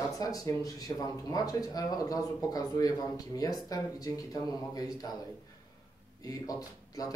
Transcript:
Wracać, nie muszę się Wam tłumaczyć, a od razu pokazuję Wam, kim jestem i dzięki temu mogę iść dalej. I dlatego.